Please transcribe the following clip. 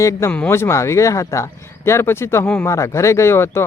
એકદમ મોજમાં આવી ગયા હતા. ત્યાર પછી તો હું મારા ઘરે ગયો હતો.